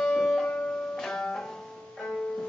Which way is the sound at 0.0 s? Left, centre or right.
Centre.